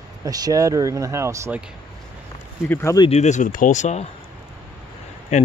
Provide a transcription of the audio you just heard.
A shed or even a house, like you could probably do this with a pole saw and